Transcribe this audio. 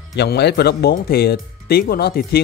Dòng SW4 thì tiếng của nó thì thiên.